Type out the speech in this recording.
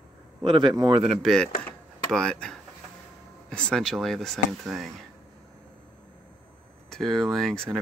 A little bit more than a bit, but essentially the same thing. Two links and a